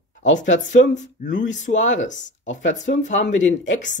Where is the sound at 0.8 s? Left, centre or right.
Left.